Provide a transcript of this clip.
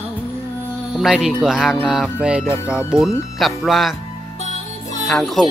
Hôm nay thì cửa hàng về được 4 cặp loa hàng khủng.